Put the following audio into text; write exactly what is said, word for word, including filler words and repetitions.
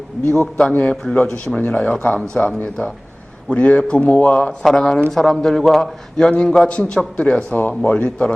미국 땅에 불러주심을 인하여 감사합니다. 우리의 부모와 사랑하는 사람들과 연인과 친척들에서 멀리 떨어.